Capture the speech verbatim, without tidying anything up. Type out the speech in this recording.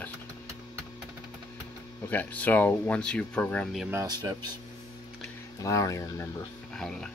Okay, so once you've programmed the amount of steps, and I don't even remember how to.